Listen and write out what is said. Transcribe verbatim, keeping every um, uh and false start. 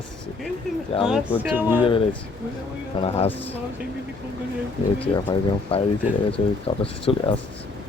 আসছে। আমি করছি বুঝতে পেরেছি, তারা হাসছে। পায়ে পায়ে চলে গেছে, ওই কাটাতে চলে আসছে।